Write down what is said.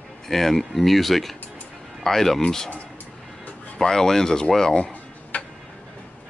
and music items, violins as well.